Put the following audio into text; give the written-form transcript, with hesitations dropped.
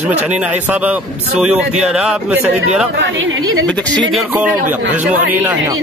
هجمت علينا عصابة بالسيوف ديالها، بالمسائل ديالها، بداك الشيء ديال كولومبيا، هجموا علينا هنا.